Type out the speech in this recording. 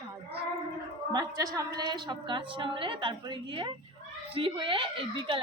বাচ্চা সামলে সব কাজ সামলে তারপরে গিয়ে ফ্রি হয়ে এই বিকাল।